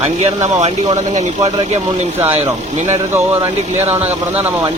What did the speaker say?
அங்கிருந்து நம்ம வண்டி கொண்டு வந்துங்க நிப்பாட்டுறதுக்கே 3 நிமிஷம் ஆயிரும். முன்னாடி இருக்க ஒவ்வொரு வண்டி கிளியர் ஆனதுக்கு அப்புறம் தான் நம்ம வண்டி.